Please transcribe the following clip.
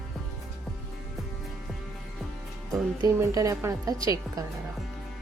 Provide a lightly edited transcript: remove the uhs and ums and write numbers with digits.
2-3 मिनिटांनी आपण आता चेक करणार आहोत.